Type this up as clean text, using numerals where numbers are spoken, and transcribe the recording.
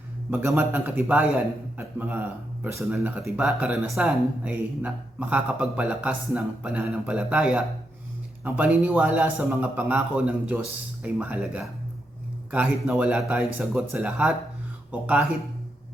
Bagamat ang katibayan at mga personal na karanasan ay makakapagpalakas ng pananampalataya, ang paniniwala sa mga pangako ng Diyos ay mahalaga. Kahit na wala tayong sagot sa lahat o kahit